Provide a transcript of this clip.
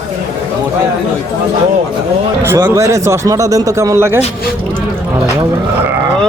সোহাগ ভাইরে চশমাটা দেন তো, কেমন লাগে?